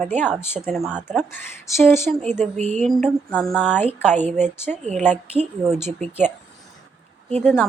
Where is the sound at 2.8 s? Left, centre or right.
Centre.